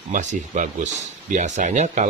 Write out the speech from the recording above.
masih bagus. Biasanya kalau